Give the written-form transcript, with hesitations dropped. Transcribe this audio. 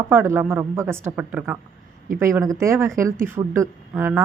சாப்பாடு இல்லாமல் ரொம்ப கஷ்டப்பட்டுருக்கான். இப்போ இவனுக்கு தேவை ஹெல்த்தி ஃபுட்டு.